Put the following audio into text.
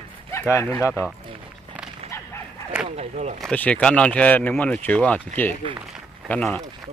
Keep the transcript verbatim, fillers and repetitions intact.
Cái nó đã tao. Tôi chỉ cái nó sẽ nếu mà nó chịu à chị cái nó.